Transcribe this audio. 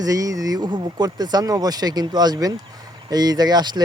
যদি উপভোগ করতে চান অবশ্যই কিন্তু আসবেন এই জায়গায় আসলে।